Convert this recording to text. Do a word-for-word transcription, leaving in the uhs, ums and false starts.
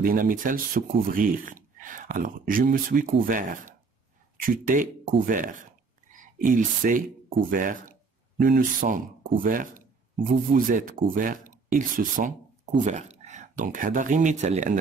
خدينا مثال se couvrir. Alors, je me suis couvert, tu t'es couvert, il s'est couvert, nous nous sommes couverts, vous vous êtes couverts, ils se sont couverts. Donc هذا غير مثال لأن.